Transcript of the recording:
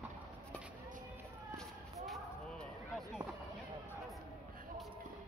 Ты коснулся, нет?